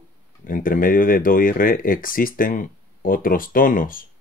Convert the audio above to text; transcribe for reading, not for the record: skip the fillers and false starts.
Entre medio de do y re existen otros tonos.